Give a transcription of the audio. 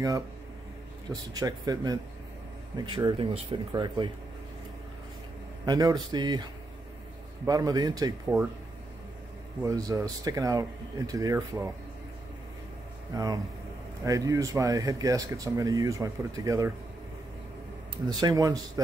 Up just to check fitment, make sure everything was fitting correctly. I noticed the bottom of the intake port was sticking out into the airflow. I had used my head gaskets I'm going to use when I put it together, and the same ones that